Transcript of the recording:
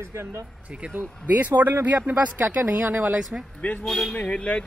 इसके अंदर। ठीक है, तो बेस मॉडल में भी अपने पास क्या क्या नहीं आने वाला इसमें? बेस मॉडल में हेडलाइट।